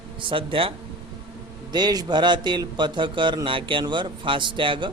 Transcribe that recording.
सध्या देशभरातील पथकर नाक्यांवर फास्टॅग.